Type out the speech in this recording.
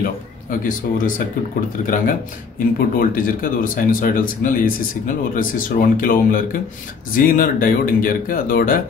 Okay, so ஒரு circuit கொடுத்துருக்குறாங்க. Input voltage இருக்குது, அது ஒரு sinusoidal signal, AC signal, ஒரு ரெசிஸ்டர் 1 கிலோ ஓமில் இருக்குது. ஜீனர் டயோட் இங்கே இருக்குது, அதோட